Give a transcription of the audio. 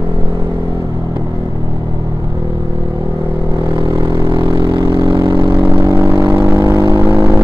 (no speech)